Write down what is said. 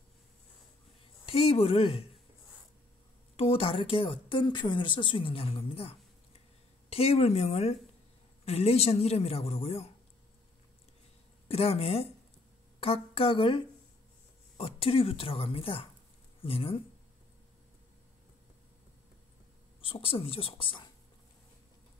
테이블을 또 다르게 어떤 표현을 쓸 수 있느냐는 겁니다. 테이블명을 relation 이름이라고 그러고요. 그 다음에 각각을 attribute라고 합니다. 얘는 속성이죠, 속성.